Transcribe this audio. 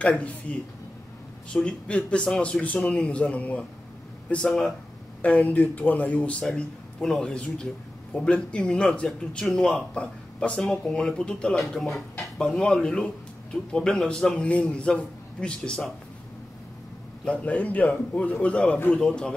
Qualifié. Pesanga solution no nini oza nango wana? Pesanga 1 2 3 na yo osali mpona résoudre problème imminent ya culture noire, pas seulement congolais, po totala likambo banoir lelo, problème na biso eza monene, eza plus que ça. Nayembi oza babiloko.